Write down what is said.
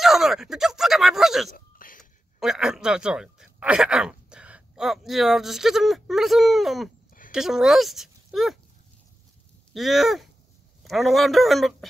Over there! Get fucking my bushes! Okay, no, sorry. Yeah, just get some medicine, get some rest. Yeah. Yeah. I don't know what I'm doing, but.